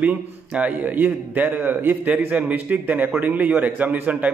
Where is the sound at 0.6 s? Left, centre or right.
Right.